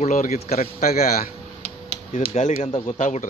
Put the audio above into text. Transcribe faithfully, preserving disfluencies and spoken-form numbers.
ಉಳ್ಳವ್ರಿಗೆ ಇದು ಕರೆಕ್ಟಾಗ ಇದ್ರ ಗಾಳಿಗಂತ ಗೊತ್ತಾಗ್ಬಿಟ್ರೆ.